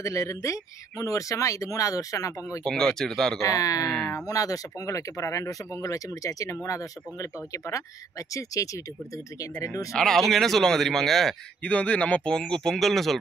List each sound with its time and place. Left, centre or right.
0.0 s speech: left
2.6 s speech: centre
3.3 s speech: left
9.9 s speech: centre
11.6 s speech: centre